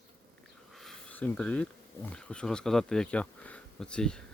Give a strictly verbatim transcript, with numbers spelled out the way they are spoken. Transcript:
Всім привіт! Хочу розказати, як я оцій.